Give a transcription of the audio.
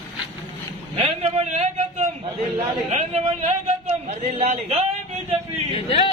నరేంద్ర మోడీ నాయకత్వం, నరేంద్ర మోడీ నాయకత్వం, జై బీజేపీ.